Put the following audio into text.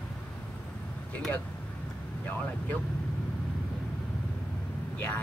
Chữ nhật nhỏ lại chút, dài.